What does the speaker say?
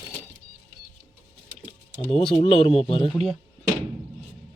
அந்த ஓசை உள்ளே வருமா பாரு. புடியா.